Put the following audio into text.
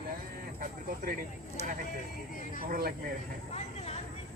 কত রেডি মানে খাইছে ভালো লাগবে।